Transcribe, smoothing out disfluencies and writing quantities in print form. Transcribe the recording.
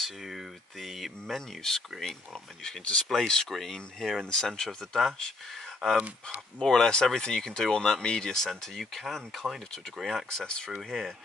To the menu screen, well not menu screen, display screen here in the center of the dash. More or less everything you can do on that media center, you can kind of to a degree access through here.